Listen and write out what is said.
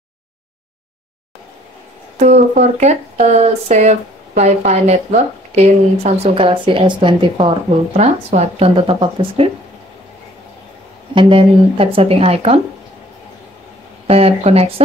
To forget a save Wi-Fi network in Samsung Galaxy S24 Ultra, swipe down the top of the screen and then tap setting icon, tap connection.